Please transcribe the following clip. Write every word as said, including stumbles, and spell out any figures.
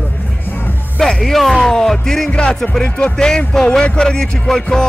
Beh, io ti ringrazio per il tuo tempo, vuoi ancora dirci qualcosa?